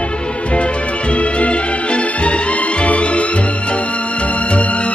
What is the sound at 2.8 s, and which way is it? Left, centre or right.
Music, left.